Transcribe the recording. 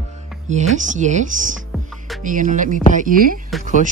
Yes, yes. Are you going to let me pat you? Of course.